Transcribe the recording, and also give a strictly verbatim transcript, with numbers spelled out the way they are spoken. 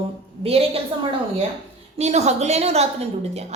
ಬೇರೆ ಕೆಲಸ ಮಾಡೋವನಿಗೆ ನೀನು ಹಗಲೇನೋ ರಾತ್ರಿ ದುಡಿತೀಯ.